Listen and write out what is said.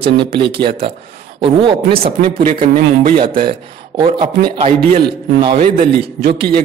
ने प्ले किया था। और वो अपने सपने पूरे करने मुंबई आता है और अपने आइडियल नावेद अली, जो कि एक